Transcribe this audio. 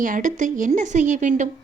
அடுத்து என்ன செய்ய வேண்டும்?